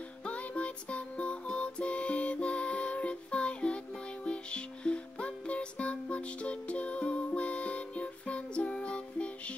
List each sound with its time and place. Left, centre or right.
0.2 s music: left